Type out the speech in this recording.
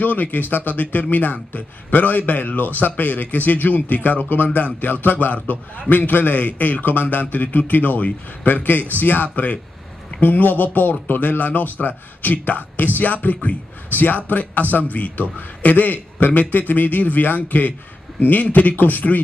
Che è stata determinante, però è bello sapere che si è giunti, caro comandante, al traguardo mentre lei è il comandante di tutti noi, perché si apre un nuovo porto nella nostra città e si apre qui, si apre a San Vito, ed è, permettetemi di dirvi, anche niente di costruito.